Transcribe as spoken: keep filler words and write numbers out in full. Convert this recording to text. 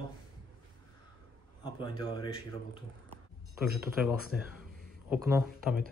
A pôjdem ďalej riešiť robotu. Takže toto je vlastne okno, tam je